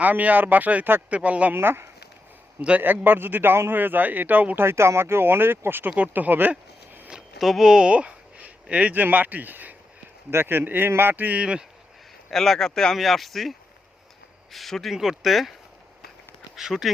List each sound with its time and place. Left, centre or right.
0.0 s a man's voice: right
1.5 s speech: right
2.6 s a man's voice: right
2.8 s a man's voice: right
4.6 s speech: right
6.0 s a man's voice: right
7.1 s a sound: centre; by 8.5 s right
8.7 s a man's voice: right
11.3 s a man's voice: right
12.3 s speech: centre
14.5 s speech: centre
16.6 s speech: centre